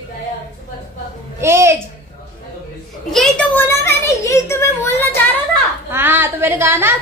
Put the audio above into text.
As. यही तो बोला मैंने, यही तो मैं बोलना चाह रहा था। हाँ तो मैंने कहा ना।